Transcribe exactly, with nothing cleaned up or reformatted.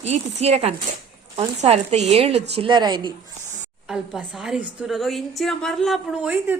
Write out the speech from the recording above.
ಈತ್ ಸೀರೆ ಕಂತೆ ಒಂದ್ ಸಾವಿರದ ಏಳು ಚಿಲ್ಲರಾಯ್ನಿ. ಅಲ್ಪ ಸಾರೀಸ್ ತೂನಗ ಇಂಚಿನ ಮರ್ಲಾಪುಣು ಒಯ್ದು.